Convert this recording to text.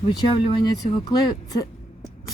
Вичавлювання цього клею — це.